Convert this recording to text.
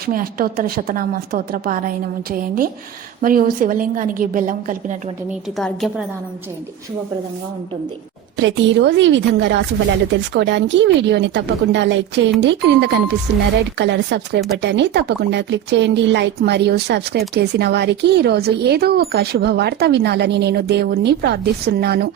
లక్ష్మి అష్టోత్తర శతనామ స్తోత్ర పారాయణము చేయండి. మరియు శివలింగానికి బెల్లం కలిపినటువంటి నీటితో అర్ఘ్యప్రదానం చేయండి. శుభప్రదంగా ఉంటుంది. ప్రతిరోజు ఈ విధంగా రాశి ఫలాలు తెలుసుకోవడానికి వీడియోని తప్పకుండా లైక్ చేయండి. క్రింద కనిపిస్తున్న red colour subscribe button ని తప్పకుండా క్లిక్ చేయండి. లైక్ మరియు సబ్స్క్రైబ్ చేసిన వారికి ఈ రోజు ఏదో ఒక శుభవార్త వినాలని నేను దేవుణ్ణి ప్రార్థిస్తున్నాను.